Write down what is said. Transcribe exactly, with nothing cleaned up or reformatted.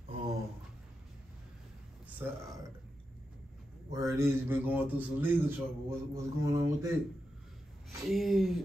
Um, so, uh, where it is, you've been going through some legal trouble. What's, what's going on with that? Yeah.